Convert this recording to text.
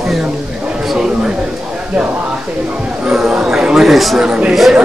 And So like I said, I was.